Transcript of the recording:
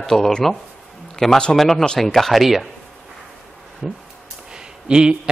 Todos, ¿no? Que más o menos nos encajaría. Y